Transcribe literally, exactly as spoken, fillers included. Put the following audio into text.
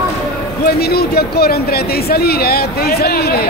Due minuti ancora Andrea, devi salire, eh, devi salire.